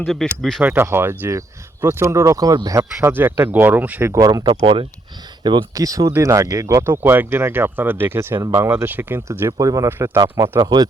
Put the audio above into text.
যে বিষয়টা হয় যে প্রচণ্ড রকমের ভ্যাপসা যে একটা গরম, সেই গরমটা পড়ে। এবং কিছুদিন আগে, গত কয়েকদিন আগে আপনারা দেখেছেন বাংলাদেশে কিন্তু যে পরিমাণ আসলে তাপমাত্রা হয়েছে।